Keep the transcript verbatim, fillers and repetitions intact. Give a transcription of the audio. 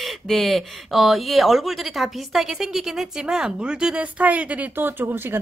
네, 어, 이게 얼굴들이 다 비슷하게 생기긴 했지만 물드는 스타일들이 또 조금씩은.